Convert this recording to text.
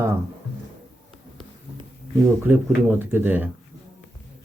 이거 그래프 그리면 어떻게 돼?